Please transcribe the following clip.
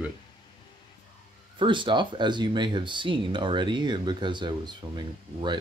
First off, as you may have seen already, because I was filming right